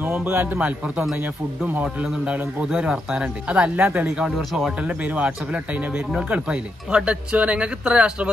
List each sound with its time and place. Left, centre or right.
0.0 s a man's voice: right
0.6 s speech: right
3.7 s speech: right